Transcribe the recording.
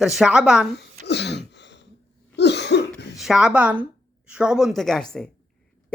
তার শাবান, শাবান শবন থেকে আসছে।